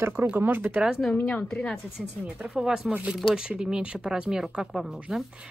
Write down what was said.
Круга может быть разный. У меня он 13 сантиметров. У вас может быть больше или меньше по размеру, как вам нужно.